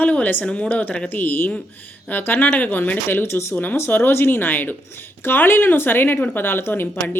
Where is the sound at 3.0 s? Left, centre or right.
Left.